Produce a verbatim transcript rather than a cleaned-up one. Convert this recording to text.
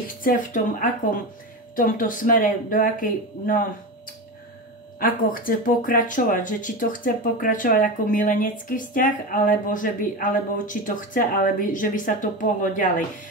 Chce v tom, akom, v tomto smere, do akej, no, ako chce pokračovať, že či to chce pokračovať ako milenecký vzťah, alebo, že by, alebo či to chce, ale by, že by sa to pohlo ďalej.